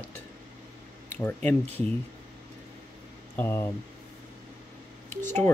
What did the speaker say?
Or Emkey store.